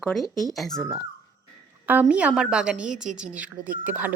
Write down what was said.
করে এই অ্যাজোলা। আমি আমার বাগানে যে জিনিসগুলো দেখতে ভালো।